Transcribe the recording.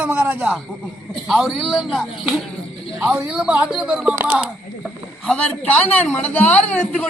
மகாராஜா, அவர் இல்லன்னா அவர் இல்லமா அர்ஜுன பெருமாமா. அவர் தான் நான் மனதார நினைத்துக்.